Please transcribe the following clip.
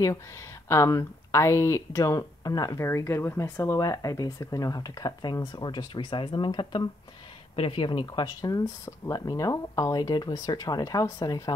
You. I'm not very good with my Silhouette. I basically know how to cut things or just resize them and cut them. But if you have any questions, let me know. All I did was search haunted house and I found